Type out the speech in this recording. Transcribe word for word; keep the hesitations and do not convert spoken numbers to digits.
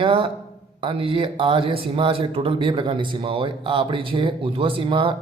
આની જે આ જે સીમા છે, ટોટલ બે પ્રકારની સીમા હોય. આ આપણી છે ઉર્ધ્વ સીમા.